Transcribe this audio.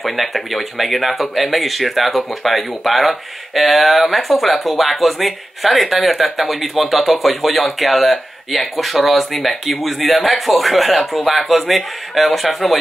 Vagy nektek ugye, hogyha megírnátok, meg is írtátok most már egy jó páran. Meg fogok vele próbálkozni, felét nem értettem, hogy mit mondtatok, hogy hogyan kell ilyen kosarazni, meg kihúzni, de meg fogok vele próbálkozni. Most már tudom, hogy